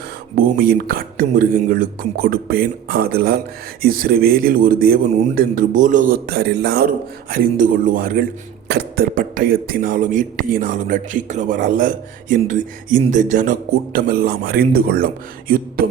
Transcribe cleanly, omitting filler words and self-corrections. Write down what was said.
பூமியின் காட்டு மிருகங்களுக்கும் கொடுப்பேன். ஆதலால் இஸ்ரவேலில் ஒரு தேவன் உண்டென்று பூலோகத்தார் எல்லாரும் அறிந்து கொள்ளுவார்கள். கர்த்தர் பட்டயத்தினாலும் ஈட்டியினாலும் ரட்சிக்கிறவர் அல்ல என்று இந்த ஜன கூட்டமெல்லாம் அறிந்து கொள்ளும். யுத்தம்.